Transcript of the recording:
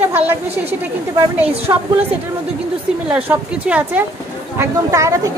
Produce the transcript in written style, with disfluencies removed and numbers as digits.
ভালো লাগবে সে সেটা কিনতে পারবেন। এই সবগুলো সেটের মধ্যে কিন্তু সিমিলার সবকিছু আছে, একদম টায়রা থেকে।